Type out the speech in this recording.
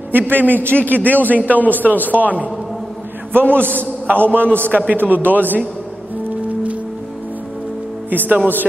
E permitir que Deus então nos transforme. Vamos a Romanos capítulo 12. Estamos